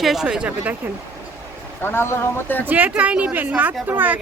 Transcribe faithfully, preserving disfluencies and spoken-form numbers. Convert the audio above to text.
শেষ হয়ে যাবে দেখেন। কারণ আল্লাহর রহমতে এখন যেটাই নিবেন মাত্র।